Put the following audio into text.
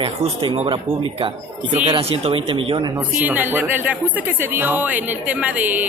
Reajuste en obra pública y creo que eran 120 millones, no sé si nos recuerda. El reajuste que se dio en el tema de